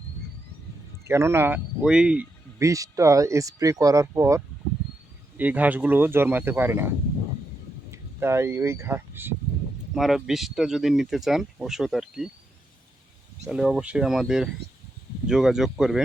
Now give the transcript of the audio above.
কেননা ওই বিষটা স্প্রে করার পর এই ঘাসগুলো জন্মাতে পারে না। তাই ওই ঘাস মারা বিষটা যদি নিতে চান, ওষুধ আর কি, তাহলে অবশ্যই আমাদের যোগাযোগ করবেন।